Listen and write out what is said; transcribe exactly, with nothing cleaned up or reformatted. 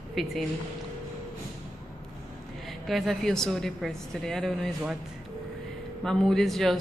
Fitting. Guys, I feel so depressed today. I don't know is what. My mood is just.